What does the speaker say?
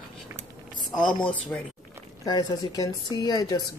It's almost ready. Guys, as you can see, I just